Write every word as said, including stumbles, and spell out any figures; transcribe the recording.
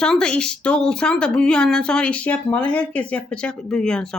Da iş, doğulsan da büyüyenden sonra iş yapmalı. Herkes yapacak büyüyen sonra.